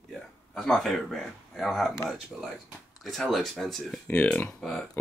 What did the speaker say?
Yeah, that's my favorite brand. Like, I don't have much, but like, it's hella expensive. Yeah. But